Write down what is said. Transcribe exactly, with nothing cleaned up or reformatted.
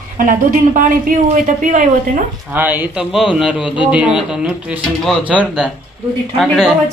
અને આ દૂધીનું પાણી પીવું હોય તો પીવાય હોત ને. હા, એ તો બહુ નરવું, દૂધીમાં તો ન્યુટ્રિશન બહુ જોરદાર. દૂધી ઠંડી બહુ જ.